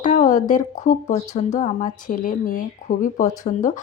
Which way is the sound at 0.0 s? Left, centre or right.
Left.